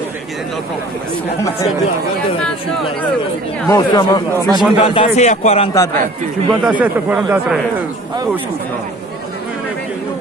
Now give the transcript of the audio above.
Chiedendo troppo in questo momento. Mo siamo 56-43. 57-43. Oh, scusa.